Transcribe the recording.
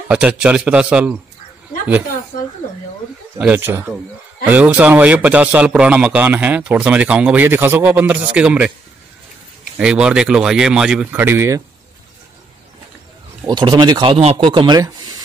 अच्छा, 40-50 साल। अच्छा, अरे वो किसान भाई, 50 साल पुराना मकान है। थोड़ा सा मैं दिखाऊंगा भैया, दिखा सको आप अंदर से इसके कमरे? एक बार देख लो भाई, ये माँ जी खड़ी हुई है। और थोड़ा सा मैं दिखा दूं आपको कमरे।